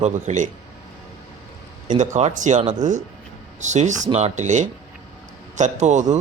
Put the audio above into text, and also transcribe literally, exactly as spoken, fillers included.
உறவுகளே, இந்த காட்சியானது சுவிஸ் நாட்டிலே தற்போது.